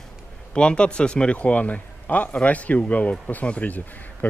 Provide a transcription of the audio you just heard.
Плантация с марихуаной, а райский уголок. Посмотрите, как.